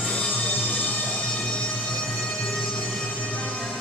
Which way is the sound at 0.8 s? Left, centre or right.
Centre.